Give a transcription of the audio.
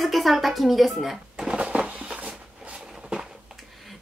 付けされた黄身ですね。